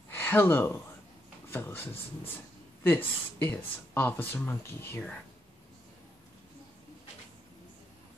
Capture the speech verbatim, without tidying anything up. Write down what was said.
Hello, fellow citizens. This is Officer Monkey here.